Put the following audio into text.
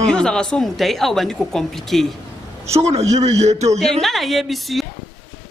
Yo ozalaka so moto aye awa, obandi kocompliquer ye. Soko nayebi ye te. Te, nga nayebisi yo.